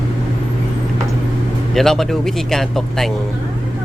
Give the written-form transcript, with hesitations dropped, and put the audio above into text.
เดี๋ยวเรามาดูวิธีการตกแต่ง